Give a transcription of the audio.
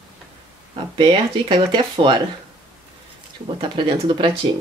Aperto e caiu até fora. Deixa eu botar pra dentro do pratinho.